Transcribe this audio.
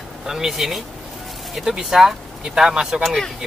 Transmisi ini itu bisa kita masukkan ke gigi.